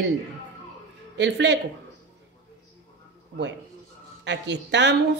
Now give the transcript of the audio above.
El fleco. Bueno, aquí estamos.